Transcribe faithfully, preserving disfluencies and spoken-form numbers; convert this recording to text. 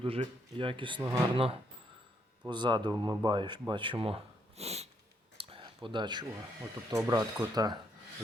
Дуже якісно, гарно. Позаду ми бачимо подачу, тобто обратку та.